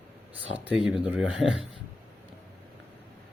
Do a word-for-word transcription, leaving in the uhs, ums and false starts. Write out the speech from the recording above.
Sahte gibi duruyor.